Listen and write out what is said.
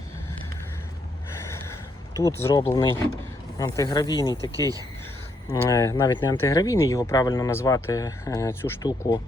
Тут зроблений антигравійний такий, навіть не антигравійний, його правильно назвати, цю штуку.